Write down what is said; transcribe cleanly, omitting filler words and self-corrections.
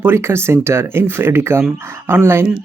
পরীক্ষার centre info এডুকম online.